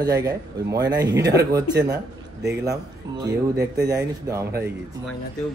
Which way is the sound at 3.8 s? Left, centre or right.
Centre.